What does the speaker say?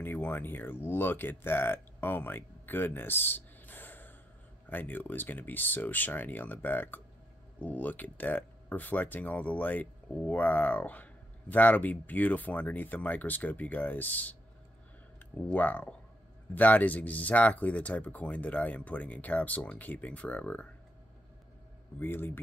Here. Look at that. Oh my goodness. I knew it was going to be so shiny on the back. Look at that. Reflecting all the light. Wow. That'll be beautiful underneath the microscope, you guys. Wow. That is exactly the type of coin that I am putting in capsule and keeping forever. Really beautiful.